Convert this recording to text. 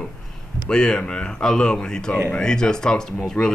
But yeah, man, I love when he talks, man. He just talks the most realest.